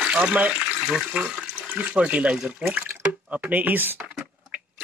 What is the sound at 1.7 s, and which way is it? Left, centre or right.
Speech, right.